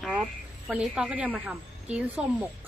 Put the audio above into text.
ครับ วันนี้ตองก็จะมาทำจีนส้มหมก